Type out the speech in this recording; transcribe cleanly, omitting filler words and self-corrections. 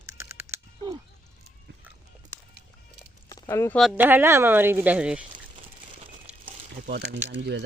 আমি পথ দেখাইলাম, আমার এই বিদায় হরিস। এই পথ আমি জানি।